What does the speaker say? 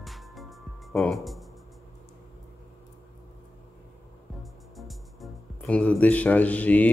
Ó. Vamos deixar agir.